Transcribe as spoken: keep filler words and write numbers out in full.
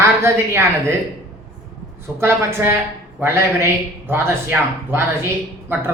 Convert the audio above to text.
சிரார்த்த திதியானது சுக்லபக்ஷ வளர்பிறை துவாதசியாம் துவாதசி மற்றும்.